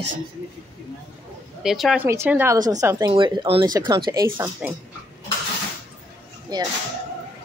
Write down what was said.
They charged me $10 on something where it only should come to a something. Yeah.